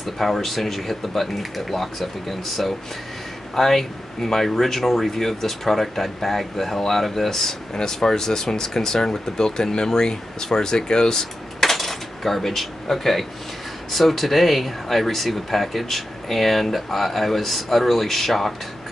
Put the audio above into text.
The power, as soon as you hit the button, it locks up again. So my original review of this product, I bagged the hell out of this, and as far as this one's concerned with the built-in memory, as far as it goes, garbage. Okay, so today I received a package, and I was utterly shocked.